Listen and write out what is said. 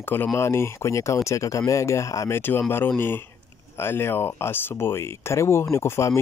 Ikolomani kwenye kaunti ya Kakamega ametiwa mbaroni leo asubuhi. Karibu ni kufahamisha.